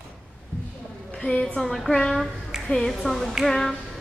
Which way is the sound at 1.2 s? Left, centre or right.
Centre.